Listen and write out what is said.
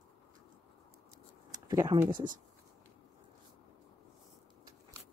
I forget how many this is.